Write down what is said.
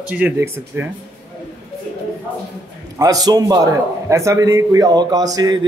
चीज़ें देख सकते हैं। आज सोमवार है, ऐसा भी नहीं कोई अवकाश।